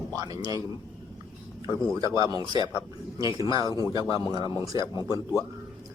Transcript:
บาดนี้ใหญ่ ไปหูจักว่าหมองแซ่บครับใหญ่ขึ้นมาหูจักว่าหมองอะไรหมองแซ่บหมองเปิ้นตัว